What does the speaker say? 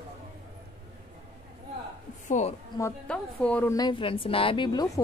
4, మొత్తం 4 ఉన్నాయి friends. Navy blue.